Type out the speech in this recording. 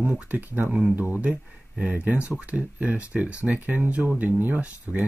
目的な運動で、原則としてですね、健常人には出現。